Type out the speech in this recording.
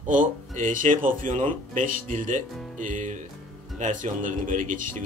O Shape of You'nun 5 dilde versiyonlarını böyle geçişli.